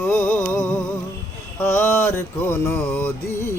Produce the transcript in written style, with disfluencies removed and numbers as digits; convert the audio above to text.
আর কোনো দিন।